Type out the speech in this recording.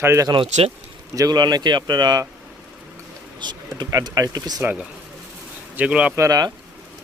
শাড়ি দেখানো হচ্ছে, যেগুলো অনেকে আপনারা একটু আর একটু পিছনে আগা, যেগুলো আপনারা।